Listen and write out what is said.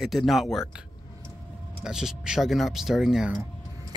It did not work. That's just chugging up starting now.